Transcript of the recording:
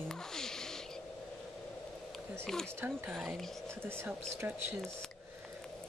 Because he was tongue-tied, so this helps stretch his